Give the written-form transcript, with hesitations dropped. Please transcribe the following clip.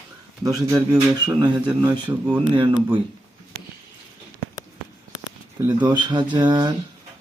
10,000 বিয়োগ 100, 9,900 গুণ 99। তাহলে 10,000।